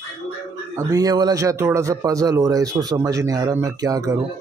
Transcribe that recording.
अभी ये वाला शायद थोड़ा सा पजल हो रहा है, इसको समझ नहीं आ रहा मैं क्या करूं।